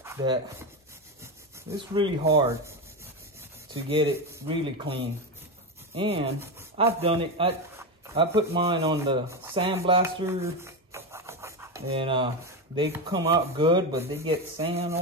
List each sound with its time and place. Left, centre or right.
0.0 s speech: centre
2.0 s speech: centre
3.9 s a man's voice: centre